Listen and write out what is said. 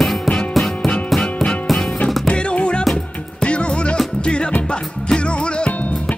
Get on up, get on up, get up, get on up.